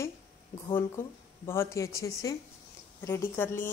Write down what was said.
घोल को बहुत ही अच्छे से रेडी कर लिए।